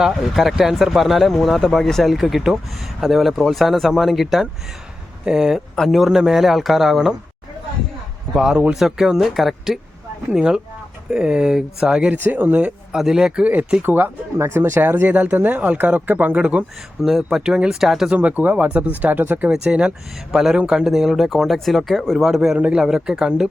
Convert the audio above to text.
Correct answer പറഞ്ഞാലേ മൂന്നാമത്തെ ഭാഗ്യശാലിക്ക് കിട്ടും. അതേപോലെ പ്രോത്സാഹന സമ്മാനം കിട്ടാൻ 500-ന് മേലെ ആൾക്കാരാവണം. അപ്പോൾ ആ റൂൾസൊക്കെ ഒന്ന് കറക്റ്റ് നിങ്ങൾ സഹകരിച്ച് ഒന്ന് അതിലേക്ക് എത്തിക്കുക. മാക്സിമം ഷെയർ ചെയ്താൽ തന്നെ ആൾക്കാരൊക്കെ പങ്കെടുക്കും. ഒന്ന് പറ്റുമെങ്കിൽ സ്റ്റാറ്റസും വെക്കുക. വാട്സപ്പ് സ്റ്റാറ്റസൊക്കെ വെച്ച് കഴിഞ്ഞാൽ പലരും കണ്ട്, നിങ്ങളുടെ കോൺടാക്ട്സിലൊക്കെ ഒരുപാട് പേരുണ്ടെങ്കിൽ അവരൊക്കെ കണ്ട്.